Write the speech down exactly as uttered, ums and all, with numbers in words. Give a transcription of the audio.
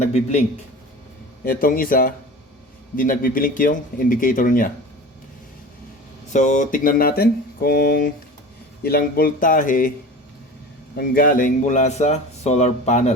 Nagbi-blink. Etong isa, hindi nagbi-blink yung indicator niya. So, tignan natin kung ilang voltahe ang galing mula sa solar panel.